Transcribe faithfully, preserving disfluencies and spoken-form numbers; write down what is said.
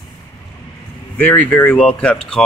Very, very well kept car.